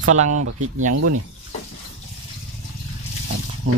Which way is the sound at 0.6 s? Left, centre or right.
Right.